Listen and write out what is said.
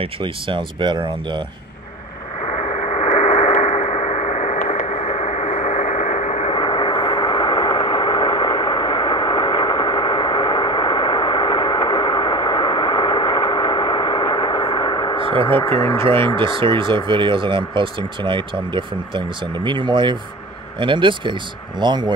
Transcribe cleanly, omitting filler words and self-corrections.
Actually sounds better on the So I hope you're enjoying this series of videos that I'm posting tonight on different things in the medium wave, and in this case, long wave.